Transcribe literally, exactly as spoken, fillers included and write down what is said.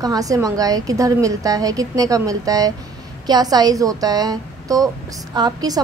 कहाँ से मंगाए, किधर मिलता है, कितने का मिलता है, क्या साइज़ होता है। तो आपकी।